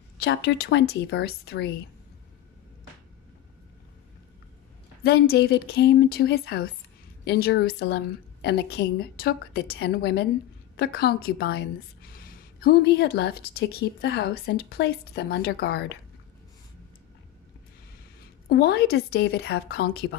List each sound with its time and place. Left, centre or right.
0.2 s a woman's voice: left
5.0 s a woman's voice: left
18.2 s a woman's voice: left